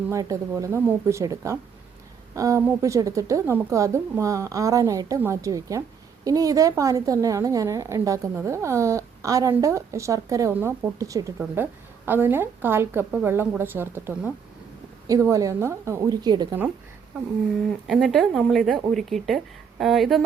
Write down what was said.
നന്നായിട്ട് ഇതുപോലെ ഒന്ന് മൂപ്പിച്ചെടുക്കാം. മൂപ്പിച്ചെടുത്തിട്ട് നമുക്ക് അതും ആറാനായിട്ട് മാറ്റി വയ്ക്കാം. ഇനി ഇതേ പാനിൽ തന്നെയാണ് ഞാൻ ഉണ്ടാക്കുന്നത്. ആ 2 ശർക്കര ഒന്ന് പൊട്ടിച്ചിട്ടിട്ടുണ്ട്. അതിന് 1/4 കപ്പ് വെള്ളം കൂടെ ചേർത്തിട്ടൊന്ന് ഇതുപോലെ ഒന്ന് ഉരുക്കിയെടുക്കണം. എന്നിട്ട് നമ്മളിത് ഉരുക്കിയിട്ട് ഇതൊന്ന്